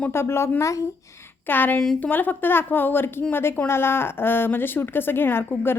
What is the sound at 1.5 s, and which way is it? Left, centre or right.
A woman's voice, left.